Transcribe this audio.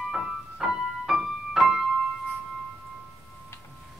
(no speech)